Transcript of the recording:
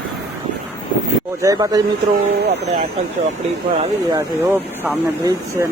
તો જય માતાજી મિત્રો, આપણે આખલ ચોકડી પર આવી ગયા છે. જો સામે બ્રિજ છે.